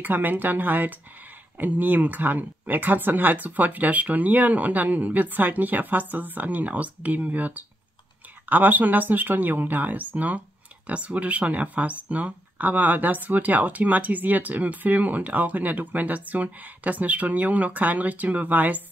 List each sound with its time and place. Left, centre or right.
0.0 s speech: right